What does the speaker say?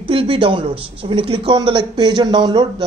It will be downloads. So when you click on the like page and download,